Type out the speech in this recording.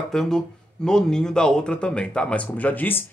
Tratando no ninho da outra também, tá? Mas como já disse,